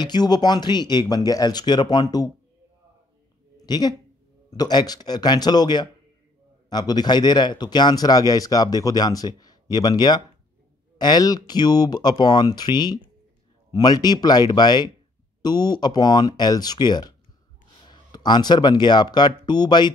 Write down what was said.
Cube upon 3, एक बन गया L square upon 2, ठीक है। तो एक्स कैंसिल हो गया, आपको दिखाई दे रहा है। तो क्या आंसर आ गया इसका, आप देखो ध्यान से, ये बन गया L cube upon 3 multiplied by 2 upon L square। तो आंसर बन गया आपका 2 बाई।